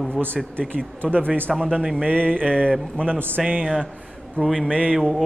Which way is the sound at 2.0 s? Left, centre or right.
Right.